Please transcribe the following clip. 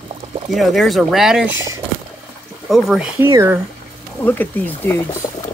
You know, there's a radish over here. Look at these dudes.